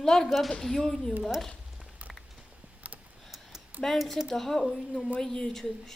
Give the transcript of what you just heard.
Bunlar galiba iyi oynuyorlar. Ben ise daha oynamayı yeni çözmüşüm.